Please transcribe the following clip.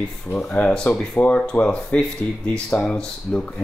So before 1250, these towns look